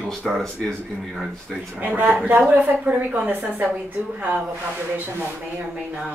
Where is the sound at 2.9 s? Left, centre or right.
Right.